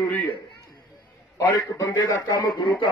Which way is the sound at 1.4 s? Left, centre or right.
Left.